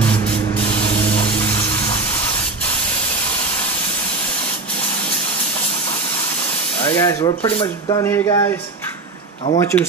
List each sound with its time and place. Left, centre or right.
0.7 s a sound: left
6.8 s speech: centre
7.4 s speech: left
8.0 s speech: centre
9.6 s speech: centre